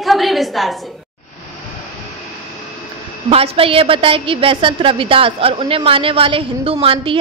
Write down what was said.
खबरें विस्तार से। भाजपा ये बताए कि वह संत रविदास और उन्हें मानने वाले हिंदू मानती।